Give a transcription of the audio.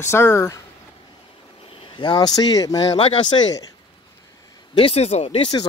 Sir, y'all see it, man. Like I said, this is a